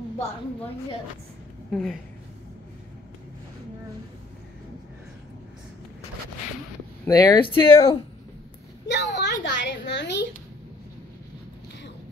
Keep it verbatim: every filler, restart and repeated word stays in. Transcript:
Bottom blankets. Okay. No. There's two. No, I got it, Mommy.